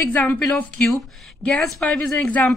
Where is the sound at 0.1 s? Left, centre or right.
Centre.